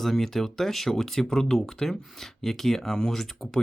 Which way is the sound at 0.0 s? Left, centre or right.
Centre.